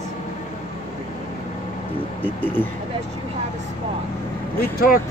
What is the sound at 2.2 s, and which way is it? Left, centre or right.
Speech, centre.